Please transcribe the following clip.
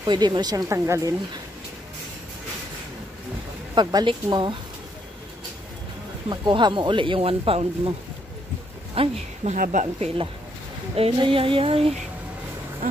Pwede mo siyang tanggalin. Pagbalik mo, makuha mo uli yung 1 pound mo. Ay, mahaba ang pila. Ay, ay, ay, ay.